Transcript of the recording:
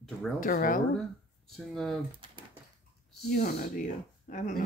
Doral, Florida? It's in the... You don't know, do you? I don't know.